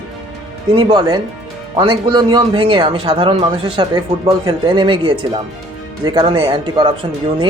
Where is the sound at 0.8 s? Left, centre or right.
Centre.